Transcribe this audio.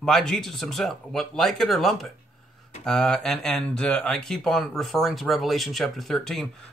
By Jesus himself. What, like it or lump it. And I keep on referring to Revelation chapter 13.